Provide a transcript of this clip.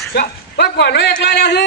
પણ કોનો એકલા રહ્યા છે?